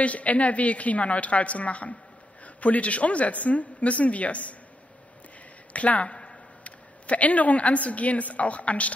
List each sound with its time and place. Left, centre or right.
0.0 s a man's voice: left
5.7 s speech: left